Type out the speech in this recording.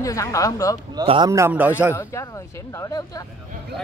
Vô sẵn đội không được. 8-5 đội sân. Đội chết rồi, xỉn đội đéo chết.